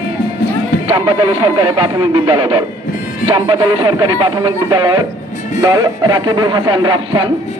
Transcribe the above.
চাম্পাতলী সরকারি প্রাথমিক বিদ্যালয় দল। চাম্পাতলী সরকারি প্রাথমিক বিদ্যালয় দল রাকিবুল হাসান রাফসান।